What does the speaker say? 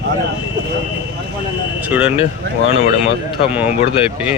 చూడండి, వాన పడి మొత్తం బురద అయిపోయి.